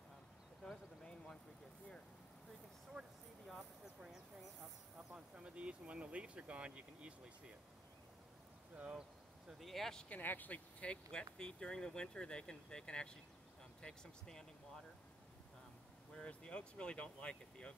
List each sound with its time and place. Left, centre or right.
1.0 s a sound: centre
3.4 s speech: centre
4.9 s speech: centre
8.7 s speech: right
9.5 s speech: centre
10.0 s speech: left; by 14.4 s centre
16.1 s speech: centre